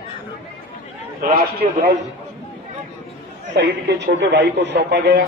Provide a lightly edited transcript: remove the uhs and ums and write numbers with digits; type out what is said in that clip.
राष्ट्रीय ध्वज शहीद के छोटे भाई को सौंपा गया।